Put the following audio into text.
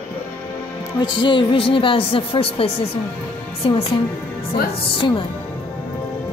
Which originally about the first place is same streamline.